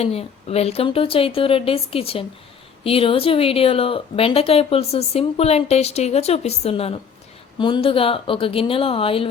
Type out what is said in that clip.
Welcome to Chaitu Reddy's kitchen. ఈరోజు వీడియోలో బెండకాయ పులుసు సింపుల్ అండ్ టేస్టీగా చూపిస్తున్నాను. ముందుగా ఒక గిన్నెలో ఆయిల్.